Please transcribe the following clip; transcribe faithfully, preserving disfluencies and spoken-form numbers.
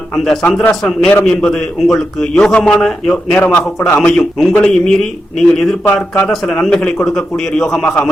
அந்த சந்திராஷ்டிரம் நேரம் என்பது உங்களுக்கு யோகமான நேரமாக கூட அமையும். உங்களையும் மீறி நீங்கள் எதிர்பார்க்காத சில நன்மைகளை கொடுக்கக்கூடிய யோகமாக அமையும்.